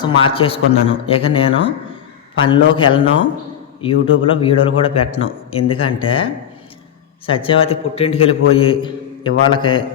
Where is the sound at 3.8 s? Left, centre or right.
Centre.